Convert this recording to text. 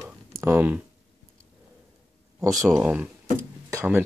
Also, comment.